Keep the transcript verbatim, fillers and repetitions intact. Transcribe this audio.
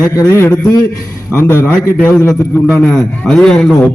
ஏக்கரையும் எடுத்து அந்த ராக்கெட் ஏவுதளத்திற்கு உண்டான அதிகாரிகளிடம்.